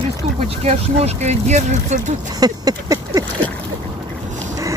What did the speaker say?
Приступочки аж ножкой держится тут.